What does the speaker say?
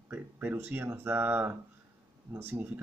Perusía nos significa.